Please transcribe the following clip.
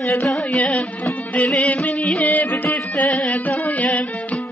Daye, dilê min yê bi difte daye.